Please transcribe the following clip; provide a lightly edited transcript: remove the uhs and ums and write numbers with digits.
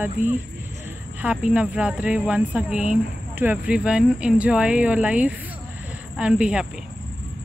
Happy Navratri once again to everyone. Enjoy your life and be happy.